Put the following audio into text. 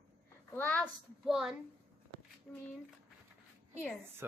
Last one. I mean, here.